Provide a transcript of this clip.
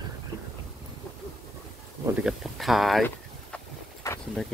Want to get pad Thai. So make.